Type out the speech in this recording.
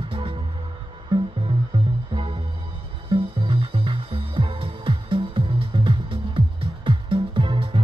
(no speech)